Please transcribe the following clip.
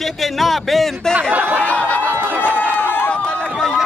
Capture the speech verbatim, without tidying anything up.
Chicken na twenty.